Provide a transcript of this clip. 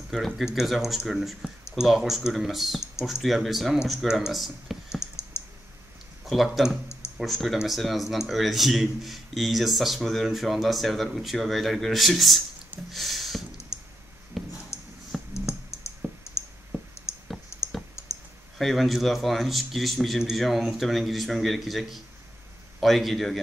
Göze hoş görünür. Kulağa hoş görünmez. Hoş duyabilirsin ama hoş göremezsin. Kulaktan hoş göremezsin en azından, öyle diyeyim. İyice saçmalıyorum şu anda. Serdar uçuyor beyler, görüşürüz. Hayvancılığa falan hiç girişmeyeceğim diyeceğim ama muhtemelen girişmem gerekecek. Ay geliyor gene.